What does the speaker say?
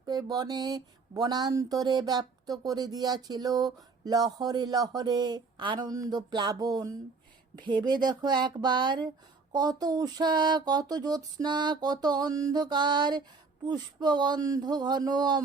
বনে বনান্তরে ব্যাপ্ত করে দিয়াছিল লহরে লহরে আনন্দ প্লাবন। ভেবে দেখো একবার, কত উষা, কত জ্যোৎস্না, কত অন্ধকার, পুষ্পগন্ধ ঘন।